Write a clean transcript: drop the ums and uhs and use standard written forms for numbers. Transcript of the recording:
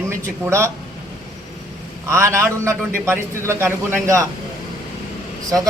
జన్మించి కూడా ఆనాడు ఉన్నటువంటి పరిస్థితులకు అనుగుణంగా.